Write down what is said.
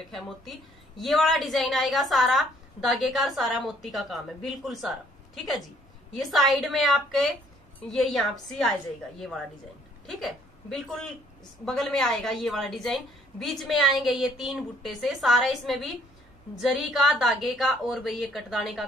है मोती, ये वाला डिजाइन आएगा सारा धागे का, सारा मोती का काम है बिल्कुल सारा, ठीक है जी। ये साइड में आपके ये यहाँ से आ जाएगा ये वाला डिजाइन, ठीक है, बिल्कुल बगल में आएगा ये वाला डिजाइन, बीच में आएंगे ये तीन बुट्टे से सारा, इसमें भी जरी का, धागे का और भाई ये कटदाने का।